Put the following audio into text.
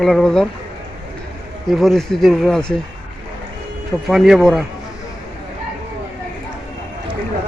বাজার এই পরিস্থিতির উপরে আছে, সব পানিয়ে ভরা।